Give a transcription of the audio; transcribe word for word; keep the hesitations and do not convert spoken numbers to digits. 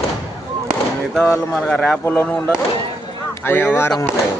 మిగతా వాళ్ళు మనకు ఆ ర్యాపుల్లోనూ ఉండరు. ఆ వ్యవహారం ఉండదు.